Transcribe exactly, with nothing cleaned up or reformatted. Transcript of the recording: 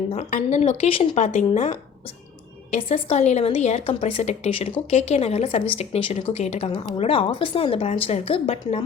தான். And then location பார்த்தீங்கன்னா SS காலனியில் வந்து ஏர் கம்ப்ரைசர் டெக்னீஷியனுக்கும் கேகே நகரில் சர்வீஸ் டெக்னீஷியனுக்கும் கேட்டிருக்காங்க. அவங்களோட ஆஃபீஸ் தான் அந்த பிரான்ச்சில் இருக்குது. பட் நம்ம.